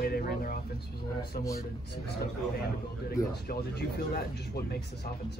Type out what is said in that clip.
Way they ran their offense was a little similar to some stuff that Vanderbilt did against y'all. Did you feel that, and just what makes this offense